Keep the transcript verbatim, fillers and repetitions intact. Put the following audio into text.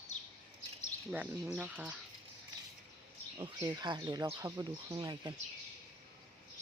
แบบนี้นะคะ โอเคค่ะ เดี๋ยวเราเข้าไปดูข้างในกัน